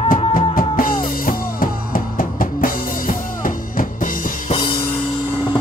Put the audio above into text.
(no speech)